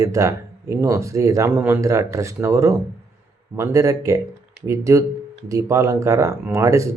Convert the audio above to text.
ಇನ್ನು ಶ್ರೀ ರಾಮ ಮಂದಿರ ಟ್ರಸ್ಟ್ನವರು ಮಂದಿರಕ್ಕೆ ವಿದ್ಯುತ್ ದೀಪಾಲಂಕಾರ ಮಾಡಿಸಿದ್ದಾರೆ.